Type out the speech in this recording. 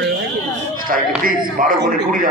Strike bridge 12 বলে 20।